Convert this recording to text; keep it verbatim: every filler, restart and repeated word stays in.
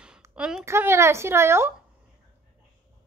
응, 카메라 싫어요?